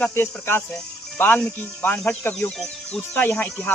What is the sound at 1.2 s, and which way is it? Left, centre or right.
Speech, left.